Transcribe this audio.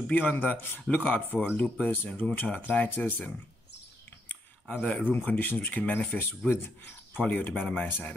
Be on the lookout for lupus and rheumatoid arthritis and other rheum conditions which can manifest with polydermatomyositis.